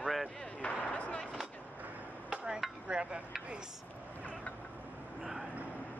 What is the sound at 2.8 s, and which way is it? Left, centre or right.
Speech, centre.